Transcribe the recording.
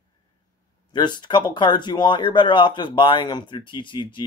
There's a couple cards you want. You're better off just buying them through TCG